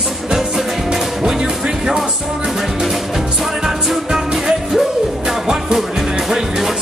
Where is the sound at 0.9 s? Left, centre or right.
Centre.